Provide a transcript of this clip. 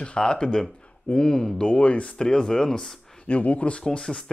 Rápida, 1, 2, 3 anos, e lucros consistentes.